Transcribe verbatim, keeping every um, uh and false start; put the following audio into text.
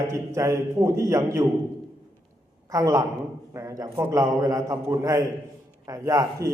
จิตใจผู้ที่ยังอยู่ ข้างหลังนะอย่างพวกเราเวลาทำบุญให้ ญาติที่